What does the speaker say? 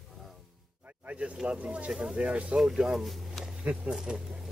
I just love these chickens. They are so dumb.